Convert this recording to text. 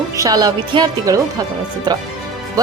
ಶಾಲಾ ವಿದ್ಯಾರ್ಥಿಗಳು ಭಾಗವಹಿಸಿದರು.